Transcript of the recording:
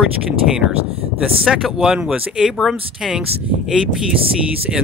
Containers. The second one was Abrams tanks, APCs, and